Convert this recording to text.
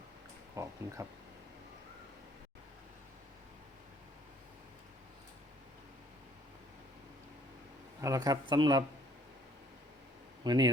ขอบคุณครับ เอาละครับสำหรับ มื้อนี้